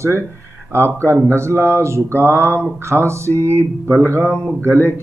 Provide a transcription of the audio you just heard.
से आपका नज़ला, ज़ुकाम, खांसी, बलगम, गले की।